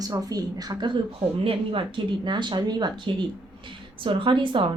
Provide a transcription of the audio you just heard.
Apostrophe นะคะ ก็คือผมเนี่ยมีบัตรเครดิตนะ ฉันมีบัตรเครดิต ส่วนข้อที่